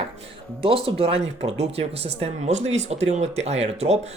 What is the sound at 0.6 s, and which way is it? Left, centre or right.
Speech, right.